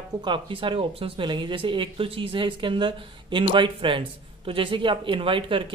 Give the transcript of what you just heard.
आपको काफ़ी सारे ऑप्शंस मिलेंगे। जैसे एक तो चीज़ है इसके अंदर इनवाइट फ्रेंड्स, तो जैसे कि आप इनवाइट करके।